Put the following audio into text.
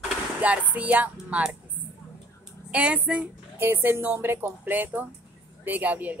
García Márquez. Ese es el nombre completo de Gabriel.